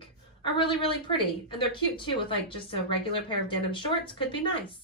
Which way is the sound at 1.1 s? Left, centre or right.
Centre.